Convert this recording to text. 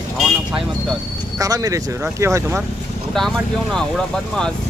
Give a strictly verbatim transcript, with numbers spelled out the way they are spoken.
আমার নাম ফাহিম আক্তার। কারা মেরেছে ওরা? কে হয় তোমার? ওটা আমার কেউ না, ওরা বদমাস।